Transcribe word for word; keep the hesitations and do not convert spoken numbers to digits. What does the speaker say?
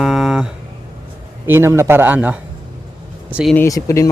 Inam na paraan, no? Kasi iniisip ko din.